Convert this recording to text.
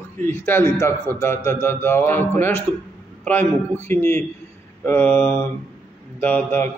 I hteli tako da ako nešto pravimo u kuhinji, da.